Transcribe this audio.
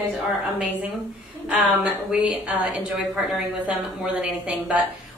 Guys are amazing. We enjoy partnering with them more than anything, but